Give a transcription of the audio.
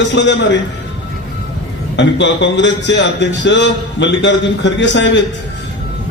काँग्रेसला देणार आहे आणि काँग्रेसचे अध्यक्ष मल्लिकार्जुन खरगे साहेब आहेत.